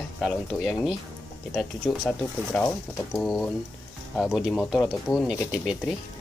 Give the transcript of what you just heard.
Kalau untuk yang ini kita cucuk satu ke ground ataupun body motor ataupun negatif battery.